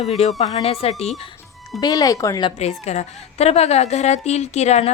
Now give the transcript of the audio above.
Video पाहण्यासाठी bell आयकॉनला press करा. तर बघा, घरातील किराणा.